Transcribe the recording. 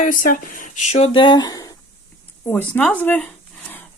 Що де. Ось назви.